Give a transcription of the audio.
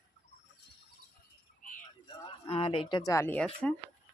আর এইটা জালি আছে।